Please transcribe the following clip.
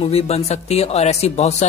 Movie बन सकती है। और ऐसी बहुत सारी।